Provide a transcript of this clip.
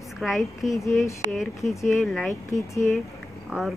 Subscribe कीजिए, share कीजिए, like कीजिए और।